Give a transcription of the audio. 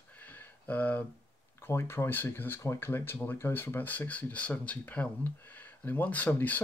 Quite pricey because it's quite collectible. It goes for about £60 to £70. And in 1/72